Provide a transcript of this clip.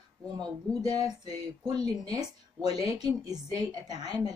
وموجودة في كل الناس، ولكن إزاي اتعامل.